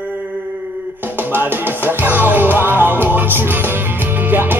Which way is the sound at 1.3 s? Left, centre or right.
Right.